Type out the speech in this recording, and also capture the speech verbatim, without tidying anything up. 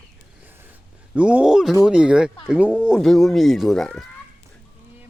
นู้นนู้นอีกเลยทางนู้นทางนู้นมีอีกตัวน่ะ